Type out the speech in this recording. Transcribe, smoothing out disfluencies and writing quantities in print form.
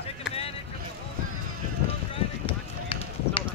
Take advantage of the whole.